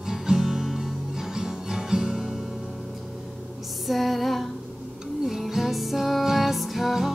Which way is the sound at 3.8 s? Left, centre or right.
Centre.